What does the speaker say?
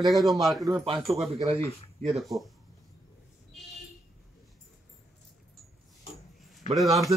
मिलेगा जो मार्केट में 500 का बिक रहा है जी। ये देखो बड़े आराम से।